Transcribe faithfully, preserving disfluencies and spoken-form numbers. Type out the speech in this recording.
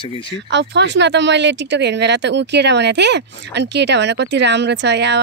अब फर्स्टमा त मैले टिकटक हेर्ने बेला त ऊ केटा भनेको थिएँ, अनि केटा भनेर कति राम्रो छ या।